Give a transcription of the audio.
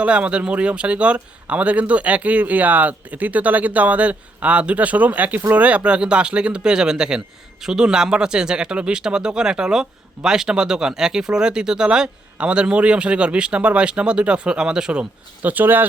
তলায় আমাদের মরিয়ম শাড়িঘর। আমাদের কিন্তু একই তৃতীয় তলায় কিন্তু আমাদের দুইটা শোরুম একই ফ্লোরে, আপনারা কিন্তু আসলে কিন্তু পেয়ে যাবেন। দেখেন শুধু নাম্বারটা চেঞ্জ, একটা হলো 20 নাম্বার দোকান, একটা হলো 22 নাম্বার দোকান, একই ফ্লোরে তৃতীয় তলায় আমাদের মরিয়ম শাড়িঘর, 20 নাম্বার 22 নাম্বার দুইটা আমাদের শোরুম। তো চলে।